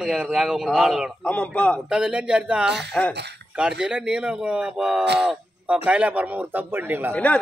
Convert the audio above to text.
கேட்கறதுக்காக உங்களுக்கு ஆள் வேணும். ஆமாப்பா. விட்டதில்லைன்னு சரிதான். கடைசியில நீனும் கையில பரம ஒரு தப்பு பண்ணிட்டீங்களா? என்ன?